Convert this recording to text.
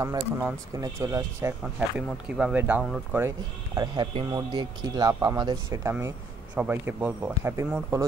আমরা এখন অন স্ক্রিনে চলে আসছি। এখন হ্যাপি মোড কীভাবে ডাউনলোড করে আর হ্যাপি মোড দিয়ে কী লাভ আমাদের সেটা আমি সবাইকে বলবো। হ্যাপি মোড হলো